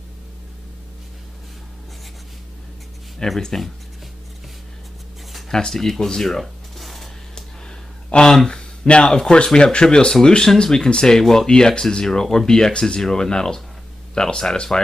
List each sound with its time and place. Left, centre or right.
3.2 s speech: centre
5.5 s speech: centre
6.4 s a sound: centre
7.3 s speech: centre